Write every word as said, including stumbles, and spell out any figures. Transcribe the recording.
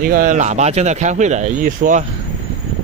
一个喇叭正在开会的，一说。